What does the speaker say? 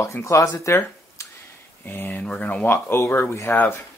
Walk-in closet there. And we're going to walk over. We have